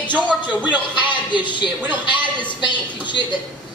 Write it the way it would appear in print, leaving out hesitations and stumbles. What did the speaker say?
In Georgia, we don't have this shit. We don't have this fancy shit that